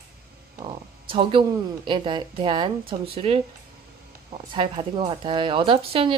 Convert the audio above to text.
적용에 대한 점수를 잘 받은 것 같아요. Adoption.